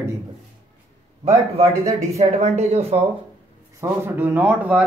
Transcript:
But what is the disadvantage of soaps? Soaps do not work.